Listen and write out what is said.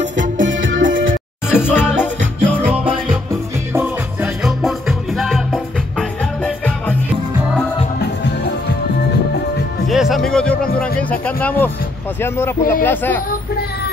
Sensual, yo lo bailo contigo, si hay oportunidad, bailar de caballito. Así es, amigos de Urban Duranguense, acá andamos paseando ahora por la plaza.